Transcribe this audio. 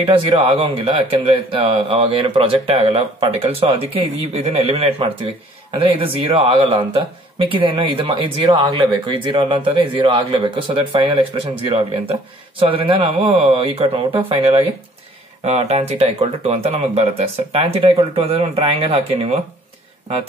Theta zero ಆಗೋಂಗಿಲ್ಲ, ಯಾಕೆಂದ್ರೆ ಅವಾಗ ಏನು ಪ್ರೊಜೆಕ್ಟೇ ಆಗಲ್ಲ ಪಾರ್ಟಿಕಲ್. ಸೊ ಅದಕ್ಕೆ ಇದನ್ನ ಎಲಿಮಿನೇಟ್ ಮಾಡ್ತೀವಿ, ಅಂದ್ರೆ ಇದು ಝೀರೋ ಆಗಲ್ಲ ಅಂತ. ಮಿಕ್ಕಿದೇನು ಇದು ಝೀರೋ ಆಗ್ಲೇಬೇಕು, ಇದು ಝೀರೋ ಅಲ್ಲ ಅಂತಂದ್ರೆ zero ಆಗ್ಲೇಬೇಕು, so that final expression zero ಆಗ್ಲಿ ಅಂತ. ಸೊ ಅದರಿಂದ ನಾವು ಈಕ್ವೇಟ್ ಮಾಡ್ಬಿಟ್ಟು ಫೈನಲ್ ಆಗಿ tan theta equal to 2 ಅಂತ ನಮಗೆ ಬರುತ್ತೆ. So tan theta equal to 2 ಅಂದ್ರೆ ಒಂದು ಟ್ರಯಾಂಗಲ್ ಹಾಕಿ ನೀವು.